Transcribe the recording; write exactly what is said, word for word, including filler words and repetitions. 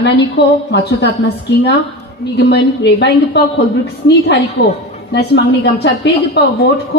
Naniko machotatna skinga nigimin rebainggipa kolgriksni tariko nasimangni gamchatbegipa vote ko.